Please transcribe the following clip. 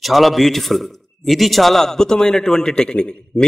చాలా బ్యూటిఫుల్. ఇది చాలా అద్భుతమైనటువంటి టెక్నిక్.